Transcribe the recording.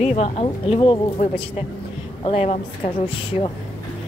Львову, вибачте. Але я вам скажу, що